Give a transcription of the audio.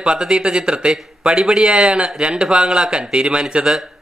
പദ്ധതിയിട്ട ചിത്രത്തെ പടിപടിയായാണ് രണ്ട് ഭാഗങ്ങളാക്കാൻ തീരുമാനിച്ചത്.